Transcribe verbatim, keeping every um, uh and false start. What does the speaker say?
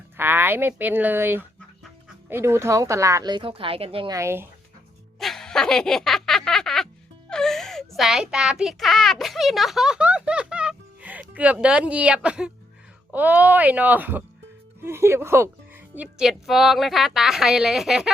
ขายไม่เป็นเลย ไปดูท้องตลาดเลยเขาขายกันยังไง สายตาพิฆาตพี่น้อง เกือบเดินเหยียบ โอ้ยเนาะ ยี่สิบหกยี่สิบเจ็ดฟองนะคะ ตายแล้ว